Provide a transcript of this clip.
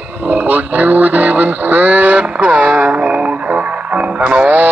But you'd even say it glows. And all.